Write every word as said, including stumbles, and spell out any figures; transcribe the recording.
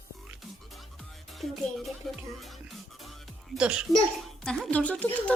Dur yenge dur. Dur. Dur. Aha, dur dur dur dur.